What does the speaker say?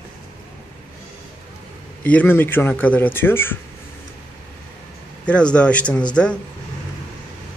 20 mikrona kadar atıyor. Biraz daha açtığınızda.